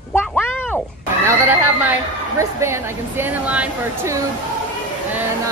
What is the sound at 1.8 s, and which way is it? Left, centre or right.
A woman's voice, centre.